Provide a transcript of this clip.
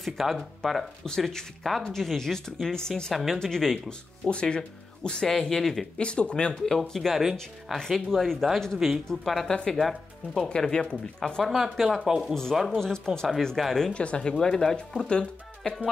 Certificado para o Certificado de Registro e Licenciamento de Veículos, ou seja, o CRLV. Esse documento é o que garante a regularidade do veículo para trafegar em qualquer via pública. A forma pela qual os órgãos responsáveis garantem essa regularidade, portanto, é com